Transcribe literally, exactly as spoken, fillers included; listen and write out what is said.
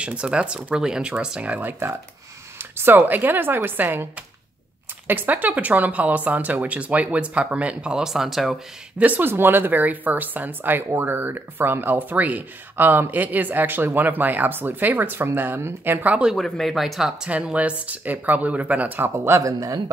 So that's really interesting. I like that. So again, as I was saying, Expecto Patronum Palo Santo, which is White Woods Peppermint and Palo Santo. This was one of the very first scents I ordered from L three. Um, it is actually one of my absolute favorites from them and probably would have made my top ten list. It probably would have been a top eleven then, but